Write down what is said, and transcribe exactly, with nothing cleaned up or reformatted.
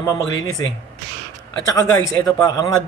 Naman maglinis eh. At saka guys, ito pa, ang